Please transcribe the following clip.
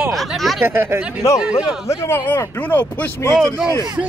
No, look at my arm. Duno pushed me into the shit.